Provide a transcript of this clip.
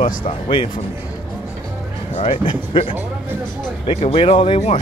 Bus stop waiting for me. All right. They can wait all they want.